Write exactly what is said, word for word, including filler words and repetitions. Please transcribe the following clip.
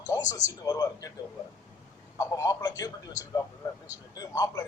Council சீட்டு வருவார், கேட்டு வருவார். அப்ப மாப்பிள்ளை கேபிள் டிவி வச்சிருக்காப்புல அப்படின்னு சொல்லிட்டு மாப்பிள்ளை.